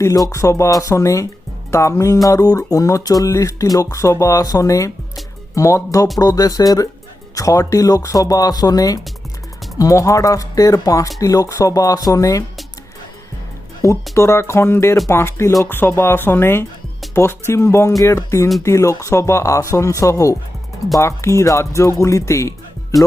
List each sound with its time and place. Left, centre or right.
0.3 s speech: left
2.2 s music: left
3.9 s speech: left
6.1 s music: left
9.7 s speech: left
14.1 s speech: left